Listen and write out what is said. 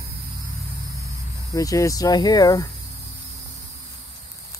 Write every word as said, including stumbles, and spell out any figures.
Which is right here.